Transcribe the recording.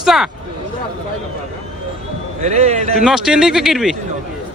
তুই নষ্ট দিকে কিনবি।